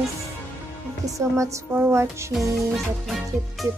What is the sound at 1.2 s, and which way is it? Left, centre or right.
Music, right.